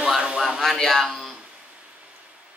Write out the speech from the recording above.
Sebuah ruangan yang.